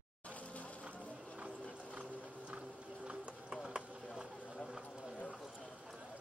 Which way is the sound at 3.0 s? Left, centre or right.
Centre.